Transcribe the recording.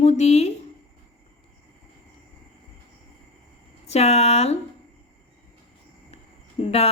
মুদি, চাল, ডাল।